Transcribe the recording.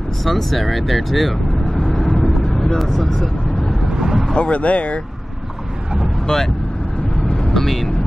Sunset right there too. You know the sunset over there. But I mean,